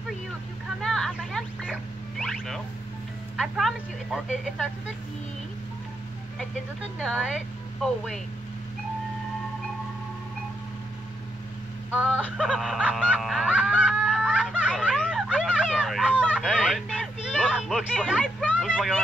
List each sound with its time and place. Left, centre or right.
0.7 s a sound: centre
3.3 s a woman's voice: centre
7.0 s speech: centre
11.9 s music: centre